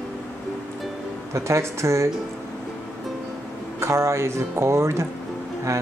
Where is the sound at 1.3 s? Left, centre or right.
Right.